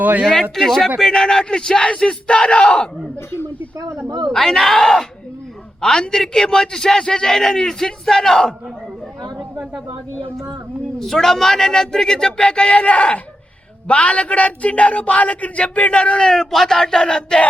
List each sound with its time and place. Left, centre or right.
0.0 s speech: right
0.5 s a man's voice: centre
3.8 s speech: right
4.3 s a man's voice: centre
11.0 s a man's voice: centre